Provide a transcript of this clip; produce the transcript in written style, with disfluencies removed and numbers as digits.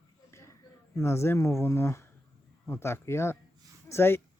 На зиму воно отак. Я цей.